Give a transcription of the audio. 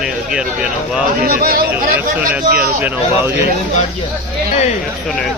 11 રૂપિયાનો ભાવ છે. તમે જો, 111 રૂપિયાનો ભાવ છે, 100.